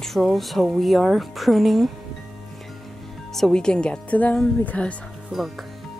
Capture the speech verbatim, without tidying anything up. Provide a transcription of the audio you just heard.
So we are pruning so we can get to them, because look.